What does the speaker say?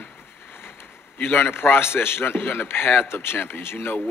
You learn the process, you learn the path of champions. You know.